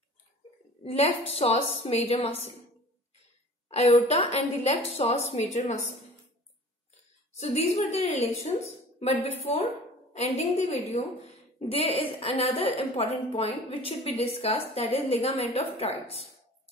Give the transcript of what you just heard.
Left psoas major muscle. Aorta and the left psoas major muscle. So these were the relations, but before ending the video, there is another important point which should be discussed, that is ligament of Treitz.